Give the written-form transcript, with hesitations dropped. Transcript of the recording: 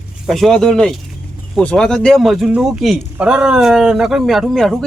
કશો વાંધો નહીં, પૂછવા તો દે મજૂરનું કી. અરે અરે, નકર મેઠું મેઠું.